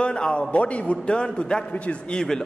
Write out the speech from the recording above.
Our body would turn to that which is evil.